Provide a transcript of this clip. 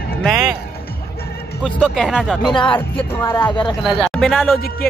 मैं कुछ तो कहना चाहता हूँ। बिना अर्थ के तुम्हारे आगे रखना चाहता हूँ। बिना लॉजिक के।